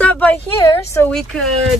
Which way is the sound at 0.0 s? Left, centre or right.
Centre.